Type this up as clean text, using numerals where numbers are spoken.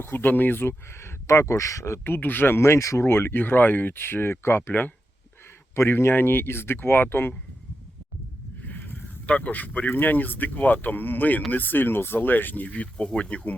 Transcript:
Донизу. Також тут уже меншу роль іграють капля в порівнянні із дикватом. Також в порівнянні з дикватом ми не сильно залежні від погодних умов.